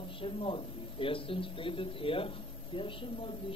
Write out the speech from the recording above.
Się modli. Erstens betet er. Pierwszy modli.